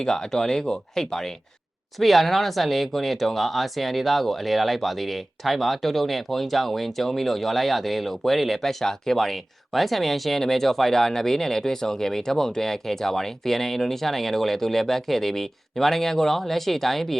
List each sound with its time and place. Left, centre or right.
0.0 s speech: centre
8.8 s speech: centre